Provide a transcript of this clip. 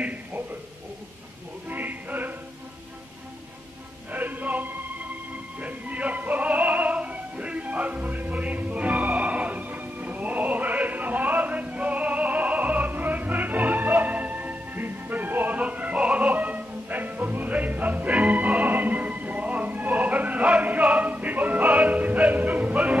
Come tu dite, ella che mia sarà il parco del suo litoral, dove la madre giace sepolta, impetuoso sono, ecco su lei s'addenta, quando per l'aria di contar si sente un colpo.